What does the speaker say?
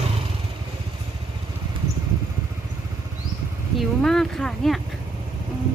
หิวมากค่ะเนี่ย